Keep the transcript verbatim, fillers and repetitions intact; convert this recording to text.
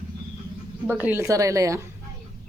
बकरीला चरायला या.